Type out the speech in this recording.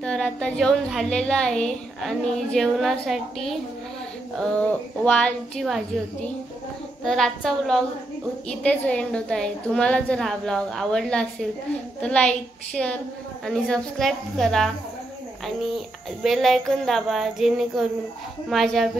तर आता जेवण झालेलं आहे आणि जेवणासाठी वालची भाजी होती. तर आजचा व्लॉग इथेच एंड होत आहे. तुम्हाला जर हा व्लॉग आवडला असेल तर लाईक, शेअर आणि सबस्क्राईब करा आणि बेल आयकॉन दाबा, जेणेकरून माझ्या.